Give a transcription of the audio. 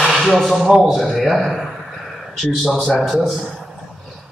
Drill some holes in here, choose some centers.